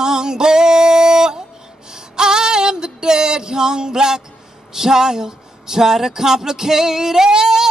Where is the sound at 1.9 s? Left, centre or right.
Right.